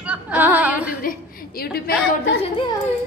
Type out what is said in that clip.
ୟୁଟ୍ୟୁବରେ, ୟୁଟ୍ୟୁବ ପାଇଁ କରିଦଉଛନ୍ତି ଆଉ।